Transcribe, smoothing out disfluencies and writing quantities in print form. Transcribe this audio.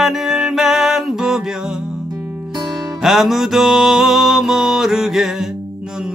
하늘만 보며 아무도 모르게.